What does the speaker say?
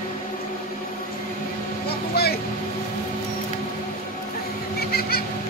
Walk away.